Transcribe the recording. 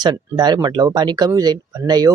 Direct म्हटलं पाणी कमी जाईल, पण नाही हो.